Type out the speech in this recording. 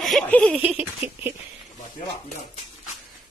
Bateu lá, cuidado.